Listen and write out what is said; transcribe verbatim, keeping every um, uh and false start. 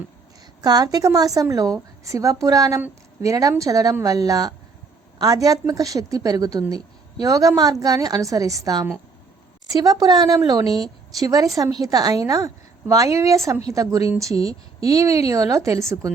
కార్తీక మాసంలో శివపురాణం వినడం, చదవడం వల్ల ఆధ్యాత్మిక శక్తి పెరుగుతుంది. యోగ మార్గాన్ని అనుసరిస్తాము. శివపురాణంలోని చివరి సంహిత అయిన వాయువ్య సంహిత గురించి ఈ వీడియోలో తెలుసుకుందాం.